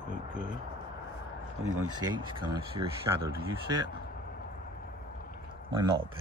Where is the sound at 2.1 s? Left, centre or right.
Centre.